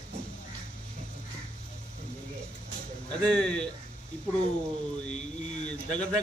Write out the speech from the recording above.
అదే ఇప్పుడు ఈ దగ్గర దగ్గర.